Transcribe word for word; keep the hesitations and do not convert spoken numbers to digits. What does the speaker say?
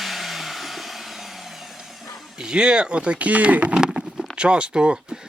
Є отакі часто.